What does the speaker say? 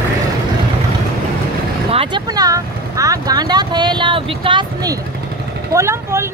ભાજપના આ ગાંડા થયેલા વિકાસની પોલમપોલ.